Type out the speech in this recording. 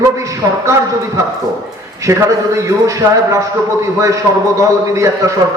বিপ্লবী সরকার যদি থাকতো, সেখানে যদি ইউনূস সাহেব রাষ্ট্রপতি হয়ে সর্বদল মিলিয়ে একটা সরকার।